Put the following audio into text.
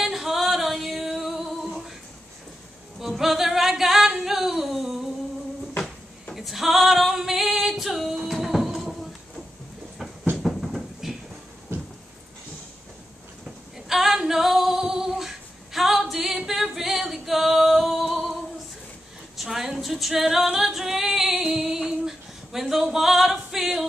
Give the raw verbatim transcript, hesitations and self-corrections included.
Hard on you. Well, brother, I got news. It's hard on me too. And I know how deep it really goes. Trying to tread on a dream when the water feels.